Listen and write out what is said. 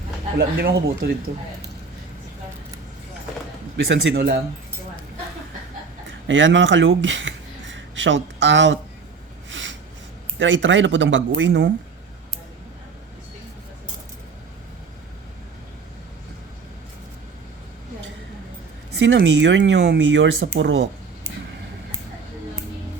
Wala, hindi man ko boto dito. Bisan sino lang. Ayan mga kalugi. Shout out. Try na po ang bago eh, no? Sino mayor nyo? Mayor sa Purok.